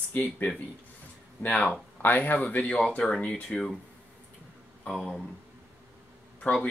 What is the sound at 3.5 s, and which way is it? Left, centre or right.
Speech, centre.